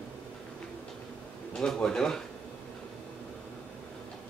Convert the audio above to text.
Enggak, gua aja lah.